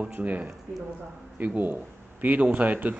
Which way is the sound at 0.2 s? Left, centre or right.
Right.